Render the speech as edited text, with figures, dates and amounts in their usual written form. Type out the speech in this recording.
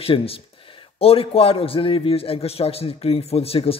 All required auxiliary views and constructions, including for the circles.